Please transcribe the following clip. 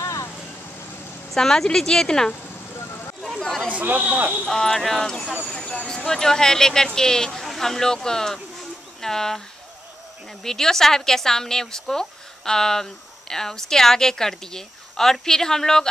समझ लीजिए इतना। और उसको जो है लेकर के हम लोग बीडीओ साहब के सामने उसको उसके आगे कर दिए। और फिर हम लोग।